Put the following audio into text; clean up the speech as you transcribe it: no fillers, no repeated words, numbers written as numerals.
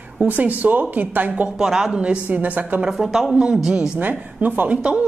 O sensor que está incorporado nessa câmera frontal não diz, né? Não fala. Então,